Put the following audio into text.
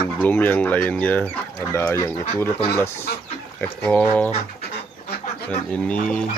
Belum yang lainnya, ada yang itu 18 ekor. Dan ini.